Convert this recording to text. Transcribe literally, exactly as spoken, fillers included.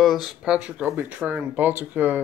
Hello, this is Patrick. I'll be trying Baltika.